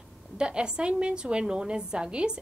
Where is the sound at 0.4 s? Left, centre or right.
Centre.